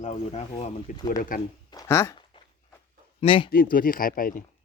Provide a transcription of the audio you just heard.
เราอยู่นะ เพราะว่ามันเป็นตัวเดียวกัน ฮะ นี่ นี่ตัวที่ขายไปนี่